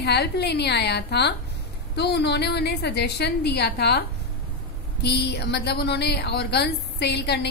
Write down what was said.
Help लेने आया था, तो उन्होंने उन्हें सजेशन दिया था कि मतलब उन्होंने ऑर्गन्स सेल करने।